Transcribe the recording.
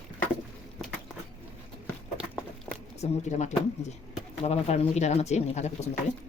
মুরগিটা মাখলাম, যে বাবা আমার ফার্মে মুরগিটা রান্নাচ্ছে, মানে ভাজা খুব পছন্দ করে।